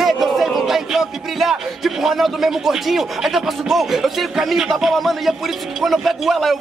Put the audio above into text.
Eu sei voltar em campo e brilhar, tipo Ronaldo mesmo gordinho, ainda faço gol. Eu sei o caminho da bola, mano, e é por isso que quando eu pego ela eu